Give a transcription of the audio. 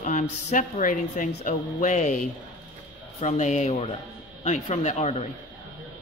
I'm separating things away from the aorta, I mean from the artery.